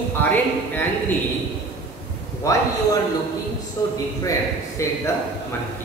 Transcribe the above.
Aren't angry, why you are looking so different, said the monkey.